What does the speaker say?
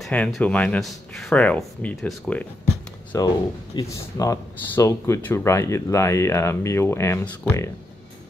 10 to minus 12 meter square. So it's not so good to write it like mu m square.